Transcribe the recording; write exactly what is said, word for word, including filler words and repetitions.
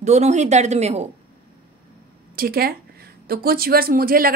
दोनों ही दर्द में हो, ठीक है। तो कुछ व्यूअर्स मुझे लग